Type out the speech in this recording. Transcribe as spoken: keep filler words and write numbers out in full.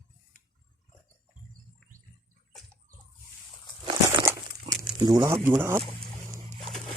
อยู่แล้วครับอยู่แล้วครับ